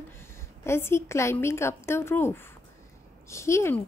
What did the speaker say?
As he climbing up the roof. He and